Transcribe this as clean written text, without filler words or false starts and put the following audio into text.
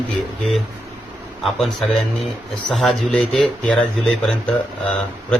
की आपण सगळ्यांनी 6 जुलै ते 13 जुलैपर्यंत.